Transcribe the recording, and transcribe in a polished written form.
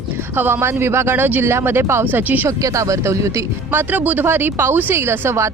हवामान विभागानं जिल्ह्यामध्ये पावसाची शक्यता वर्तवली होती. मात्र बुधवारी पाऊस येईल असं.